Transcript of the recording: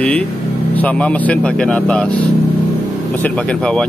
Sama mesin bagian atas. Mesin bagian bawahnya.